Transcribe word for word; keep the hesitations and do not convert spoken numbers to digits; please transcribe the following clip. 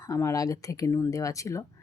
আমার আগের থেকে নুন দেওয়া ছিল।